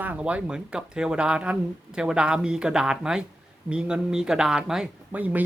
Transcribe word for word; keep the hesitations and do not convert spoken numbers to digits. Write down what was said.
างเอาไว้เหมือนกับเทวดาท่านเทวดามีกระดาษไหมมีเงินมีกระดาษไหมไม่มี